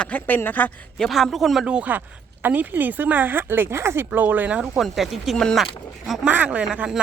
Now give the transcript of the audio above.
ให้เป็นนะคะ เดี๋ยวพาทุกคนมาดูค่ะ อันนี้พี่หลีซื้อมาเหล็ก50โลเลยนะคะทุกคนแต่จริง ๆ มันหนักมากๆเลยนะคะ